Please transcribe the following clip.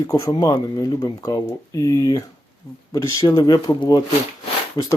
Кофемани, ми любимо каву. І вирішили випробувати ось.